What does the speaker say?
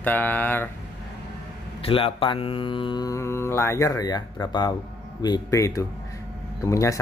Sekitar 8 layer ya, berapa WP itu. Kemudian.